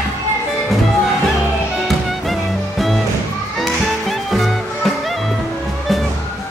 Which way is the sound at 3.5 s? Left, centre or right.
Centre.